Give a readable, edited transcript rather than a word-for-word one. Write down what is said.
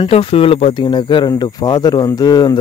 front of வியூவில் பார்த்தீங்கன்னாக்கா ரெண்டு ஃபாதர் வந்து அந்த